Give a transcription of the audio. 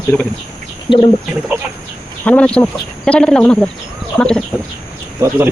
जगदंब हनुमानाच्या समोर त्या साईडला तरी लावून मागं, मागच्या साईड.